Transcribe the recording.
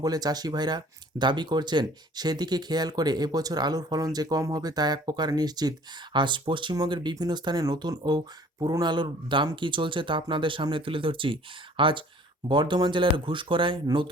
বলে চাষি ভাইরা দাবি করছেন। সেদিকে খেয়াল করে এবছর আলুর ফলন যে কম হবে তা এক প্রকার নিশ্চিত। আজ পশ্চিমবঙ্গের বিভিন্ন স্থানে নতুন ও পুরনো আলুর দাম কী চলছে তা আপনাদের সামনে তুলে ধরছি। আজ বর্ধমান জেলার গুসকরায় নতুন।